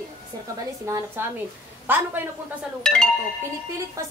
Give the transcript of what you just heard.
Sir Cabales, hinahanap sa amin. Paano kayo napunta sa lupa na to? Pinipilit pa.